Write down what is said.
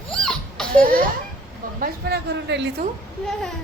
बदमाशपणा करून राहिली तू.